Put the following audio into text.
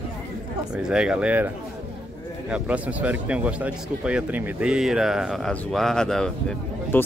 Pois é, galera. Até a próxima, espero que tenham gostado. Desculpa aí a tremedeira, a zoada. Tô